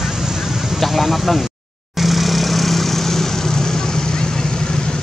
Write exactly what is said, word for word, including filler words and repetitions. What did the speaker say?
ចាស់ឡានអត់ដឹង។